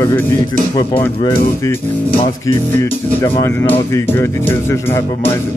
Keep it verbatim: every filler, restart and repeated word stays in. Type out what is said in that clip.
Gravity, X point reality, Maski field, dimensionality, gravity transition, hypermind.